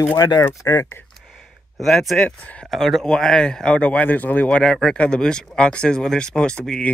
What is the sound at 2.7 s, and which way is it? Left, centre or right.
Speech, centre.